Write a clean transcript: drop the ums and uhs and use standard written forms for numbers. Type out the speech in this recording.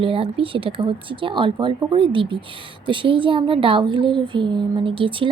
রাখবি, সেটাকে হচ্ছে গিয়ে অল্প অল্প করে দিবি। তো সেই যে আমরা ডাউহিলের মানে গেছিলাম।